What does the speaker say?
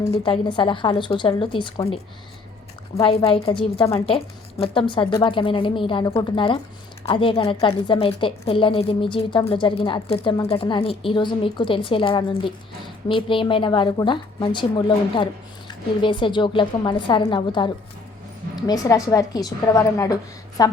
నుండి తగిన సలహాలు, సూచనలు తీసుకోండి. వైవాహిక జీవితం అంటే మొత్తం సర్దుబాట్లమేనని మీరు అనుకుంటున్నారా? అదే గనక నిజమైతే పెళ్ళనేది మీ జీవితంలో జరిగిన అత్యుత్తమ ఘటన అని ఈరోజు మీకు తెలిసేలా రానుంది. మీ ప్రియమైన వారు కూడా మంచి మూడ్లో ఉంటారు. మీరు వేసే జోకులకు మనసారా నవ్వుతారు. మేషరాశి వారికి శుక్రవారం నాడు.